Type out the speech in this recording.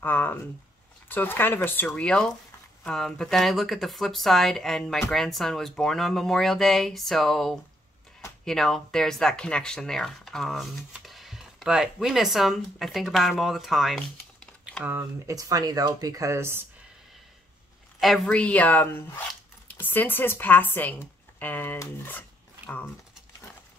So it's kind of a surreal. But then I look at the flip side, and my grandson was born on Memorial Day. So, you know, there's that connection there. But we miss him. I think about him all the time. It's funny, though, because since his passing and